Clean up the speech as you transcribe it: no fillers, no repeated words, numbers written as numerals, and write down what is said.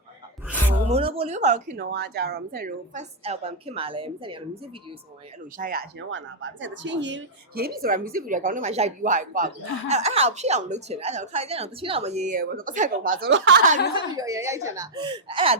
Monopoly ဘာလို့ခင်တော့ကကြတော့မဆက်တို့ first album ခင်မှာလဲမဆက်နေအဲ့လို music video ဆိုရင်အဲ့လိုရိုက်ရအရမ်းဝါနာပါ။မဆက်သီချင်းရေးရေးပြီဆိုတာ music video ခေါင်းထဲမှာရိုက်ပြီးသွားပြီကွာ။အဲ့ဟာဖြစ်အောင်လုပ်ချင်တယ်အဲ့တော့ခါကြတော့သီချင်းတော့မရေးရဲဘူးဆိုပတ်စံကုန်ပါဆိုတော့ music video အရင်ရိုက်ချင်တာအဲ့ဒါ။